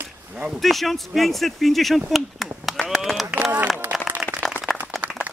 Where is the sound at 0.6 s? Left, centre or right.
Centre.